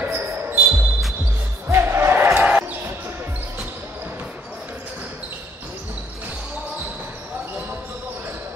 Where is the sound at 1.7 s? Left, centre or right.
Right.